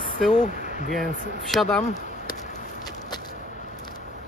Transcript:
Z tyłu, więc wsiadam.